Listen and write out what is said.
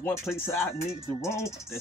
One place I need to roam.